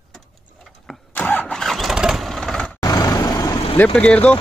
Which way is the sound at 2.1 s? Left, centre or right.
Centre.